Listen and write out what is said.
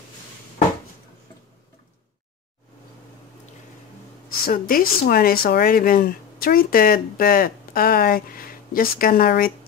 So this one is already been treated, but I just gonna